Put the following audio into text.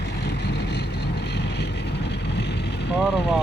Korva.